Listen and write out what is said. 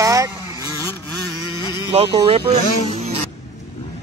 Back. Local ripper.